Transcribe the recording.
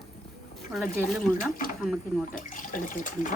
ഉള്ള ജെല്ല് മുഴുവൻ നമുക്കിങ്ങോട്ട് എടുത്ത് വെക്കാം.